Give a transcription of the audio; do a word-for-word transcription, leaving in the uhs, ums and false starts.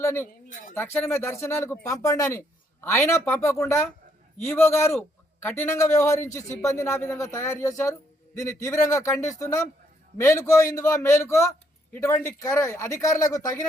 తక్షణమే దర్శనాలకు పంపండి అని. అయినా పంపకుండా ఈవో గారు కఠినంగా వ్యవహరించి సిబ్బందిని ఆ విధంగా తయారు చేశారు. దీన్ని తీవ్రంగా ఖండిస్తున్నాం. మేలుకో హిందువా మేలుకో. ఇటువంటి కర అధికారులకు తగిన.